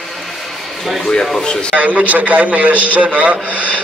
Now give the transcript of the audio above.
Dziękuję po wszystkim. Czekajmy jeszcze na.